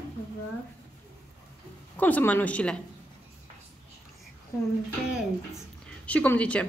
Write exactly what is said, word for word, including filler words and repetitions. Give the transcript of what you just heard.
Cum sunt mănușile? Cum verzi. Și cum zice?